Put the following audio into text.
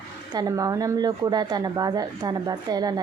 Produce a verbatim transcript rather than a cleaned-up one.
తన మౌనంలో కూడా తన బాధ తన భర్త ఎలా.